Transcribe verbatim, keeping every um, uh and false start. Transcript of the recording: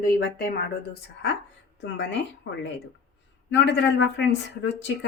ಇವತ್ತೇ ಮಾಡೋದು ಸಹ ತುಂಬಾ ಒಳ್ಳೆಯದು. ನೋಡಿದ್ರಲ್ವಾ ಫ್ರೆಂಡ್ಸ್, ರುಚಿಕರ.